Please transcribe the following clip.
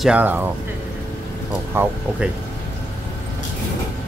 家啦哦。对对对。哦，好，OK。